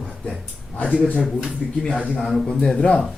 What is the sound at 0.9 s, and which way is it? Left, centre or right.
Speech, left.